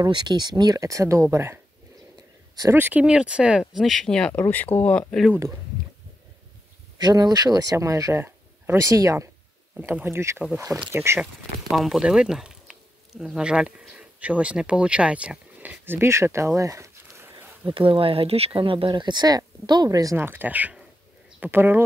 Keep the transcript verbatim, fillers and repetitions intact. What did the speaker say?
Руський мір — це добре. Це руський мір — це знищення руського люду. Вже не лишилося майже росіян. Там гадючка виходить, якщо вам буде видно. На жаль, чогось не виходить збільшити, але випливає гадючка на берег. І це добрий знак теж. Бо природа.